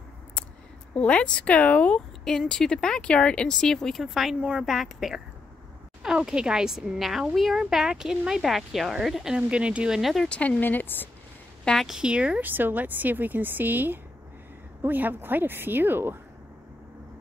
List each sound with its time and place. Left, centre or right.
0.9 s speech: centre
4.4 s speech: centre
9.5 s speech: centre
10.2 s speech: centre
10.6 s speech: left
11.7 s speech: centre
12.0 s speech: centre
12.4 s speech: right